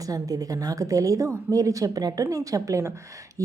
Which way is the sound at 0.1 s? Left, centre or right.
Right.